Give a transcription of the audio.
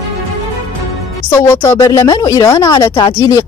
صوت برلمان إيران على تعديل.